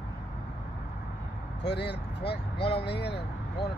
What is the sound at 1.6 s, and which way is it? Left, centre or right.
Speech, left.